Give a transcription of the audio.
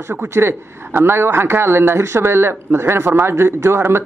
Ku jire annaga waxaan ka hadlaynaa Hirshabeelle. Madaxweyne Farmaajo Jowhar ma.